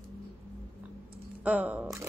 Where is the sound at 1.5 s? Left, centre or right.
Centre.